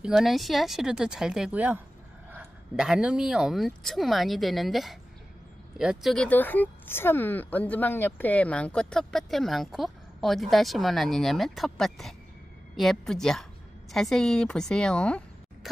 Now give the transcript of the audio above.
이거는 씨앗으로도 잘 되고요. 나눔이 엄청 많이 되는데 이쪽에도 한참 원두막 옆에 많고 텃밭에 많고 어디다 심어놨느냐면 텃밭에. 예쁘죠? 자세히 보세요.